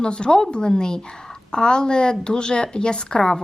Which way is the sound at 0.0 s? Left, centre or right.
Left.